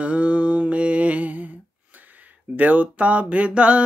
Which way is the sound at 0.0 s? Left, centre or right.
Right.